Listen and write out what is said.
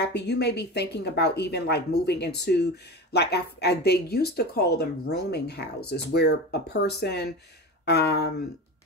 You may be thinking about even like moving into, like they used to call them rooming houses, where a person